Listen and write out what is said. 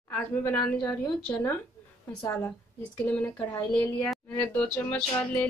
आज मैं बनाने जा रही हूँ चना मसाला, जिसके लिए मैंने कढ़ाई ले लिया। मैंने 2 चम्मच ऑयल ले।